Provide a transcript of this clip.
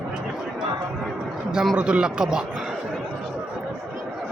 Jamratul Aqaba.